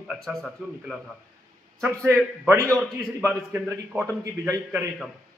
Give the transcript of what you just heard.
अच्छा साथियों निकला था। सबसे बड़ी और तीसरी बात इसके अंदर की कॉटन की बिजाई करें कब।